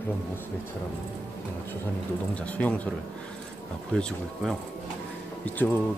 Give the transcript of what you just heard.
그런 모습처럼 조선인 노동자 수용소를 보여주고 있고요. 이쪽.